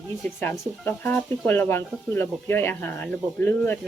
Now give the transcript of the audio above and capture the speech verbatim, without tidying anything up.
ยี่สิบสาม สุขภาพที่ควรระวังก็คือระบบย่อยอาหาร ระบบเลือด